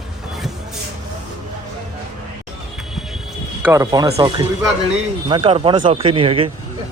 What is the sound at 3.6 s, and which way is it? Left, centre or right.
Speech, centre.